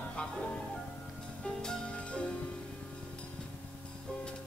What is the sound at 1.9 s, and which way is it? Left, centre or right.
Music, left.